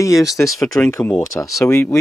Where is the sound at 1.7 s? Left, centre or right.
Left.